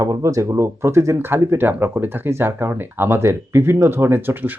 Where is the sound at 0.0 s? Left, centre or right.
Right.